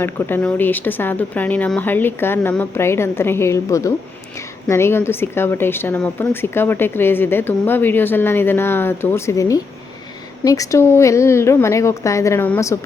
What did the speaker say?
ಮಾಡಿಕೊಟ್ಟ. ನೋಡಿ ಎಷ್ಟು ಸಾಧು ಪ್ರಾಣಿ. ನಮ್ಮ ಹಳ್ಳಿ ಕಾರ್ ನಮ್ಮ ಪ್ರೈಡ್ ಅಂತಲೇ ಹೇಳ್ಬೋದು. ನನಗಂತೂ ಸಿಕ್ಕಾಪಟ್ಟೆ ಇಷ್ಟ. ನಮ್ಮ ಅಪ್ಪನಿಗೆ ಸಿಕ್ಕಾಪಟ್ಟೆ ಕ್ರೇಜ್ ಇದೆ. ತುಂಬ ವೀಡಿಯೋಸಲ್ಲಿ ನಾನು ಇದನ್ನು ತೋರಿಸಿದ್ದೀನಿ. ನೆಕ್ಸ್ಟು ಎಲ್ಲರೂ ಮನೆಗೆ ಹೋಗ್ತಾ ಇದ್ದಾರೆ. ನಮ್ಮಮ್ಮ ಸೊಪ್ಪು.